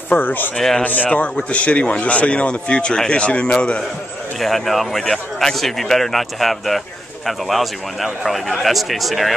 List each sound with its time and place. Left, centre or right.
0.1 s speech: left
0.6 s speech: centre
0.8 s a man's voice: left
4.4 s a man's voice: centre